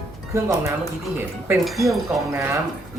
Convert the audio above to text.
เครื่องกรองน้ำเมื่อกี้ที่เห็น เป็นเครื่องกรองน้ำ